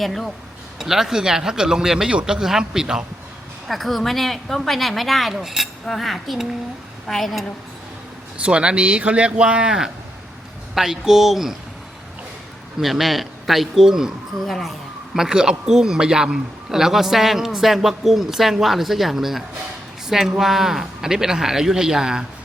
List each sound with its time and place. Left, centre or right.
0.0 s a man's voice: centre
3.7 s a man's voice: centre
8.4 s a man's voice: centre
12.8 s a man's voice: centre
14.4 s a man's voice: centre
15.1 s a man's voice: centre